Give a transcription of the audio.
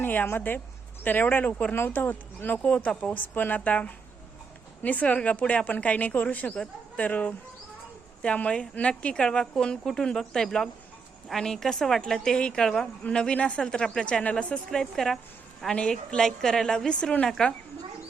यामध्ये तर एवढ्या लवकर नव्हता होत, नको होता पाऊस, पण आता निसर्गापुढे आपण काही नाही करू शकत. तर त्यामुळे नक्की कळवा कोण कुठून बघताय ब्लॉग आणि कसं वाटलं तेही कळवा. नवीन असाल तर आपल्या चॅनलला सबस्क्राईब करा आणि एक लाईक करायला विसरू नका.